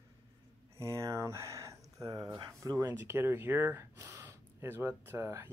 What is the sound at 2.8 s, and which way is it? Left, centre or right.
Speech, right.